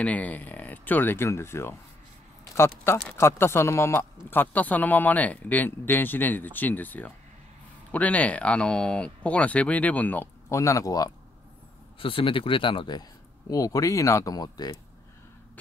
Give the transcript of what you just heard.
ね、調理できるんですよ。買ったそのままね、電子レンジでチンですよ。これね、ここのセブンイレブンの女の子が勧めてくれたので、おお、これいいなと思って。